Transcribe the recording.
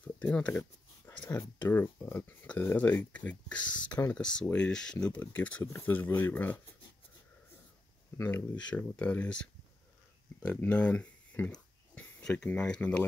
I think it's like a, it's not a Durabuck, because that's like kind of like a Swedish nubuck gift to it, but it feels really rough. I'm not really sure what that is, but none. I mean, freaking nice nonetheless.